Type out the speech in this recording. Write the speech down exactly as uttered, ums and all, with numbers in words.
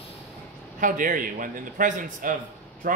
How dare you, when in the presence of